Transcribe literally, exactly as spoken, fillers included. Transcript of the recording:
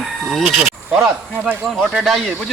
ফরহাদ। হ্যাঁ ভাই, কোন? অটো ডাইয়ে বুঝ।